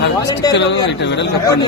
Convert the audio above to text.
Sticker ఇటు వెడల్పు.